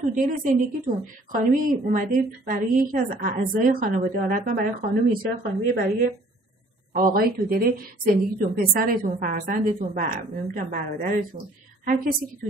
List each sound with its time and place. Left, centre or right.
0.1 s a woman's voice: right